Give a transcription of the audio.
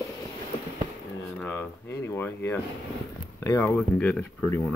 And anyway, yeah, they all looking good. That's a pretty one.